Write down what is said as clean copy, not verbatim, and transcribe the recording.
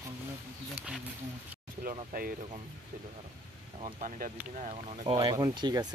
ছিল না, তাই এরকম ছিল। আর এখন পানিটা দিছি না, এখন অনেক। ও, এখন ঠিক আছে।